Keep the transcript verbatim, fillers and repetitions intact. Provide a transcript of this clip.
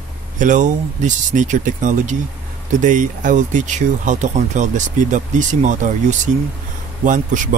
Hello, this is Nature Technology. Today, I will teach you how to control the speed of D C motor using one push button.